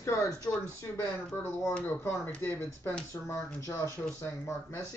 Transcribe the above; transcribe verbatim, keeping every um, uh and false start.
Cards, Jordan Subban, Roberto Luongo, Connor McDavid, Spencer Martin, Josh Ho-Sang, Mark Messier.